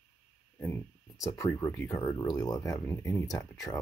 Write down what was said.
And it's a pre-rookie card. Really love having any type of Trout.